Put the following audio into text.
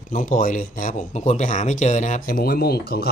น้องพลอยเลยนะครับผมบางคนไปหาไม่เจอนะครับไอ้มงไอ้ม่งของเขา